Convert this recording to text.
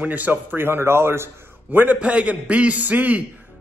Win yourself a free $100. Winnipeg and BC.